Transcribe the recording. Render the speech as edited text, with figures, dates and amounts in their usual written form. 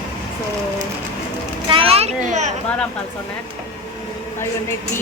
So நான் வந்து பாதாம் பால் சொன்னேன். அது வந்து டீ.